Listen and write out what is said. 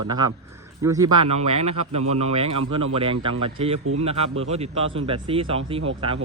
นะครับ อยู่ที่บ้านหนองแหวงนะครับตำบลหนองแหวงอำเภอหนองบัวแดงจังหวัดชัยภูมินะครับ เบอร์โทรติดต่อ 0 8 4 2 4 6 3 6